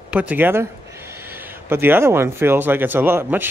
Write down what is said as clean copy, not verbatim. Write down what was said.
put together. But the other one feels like it's a lot much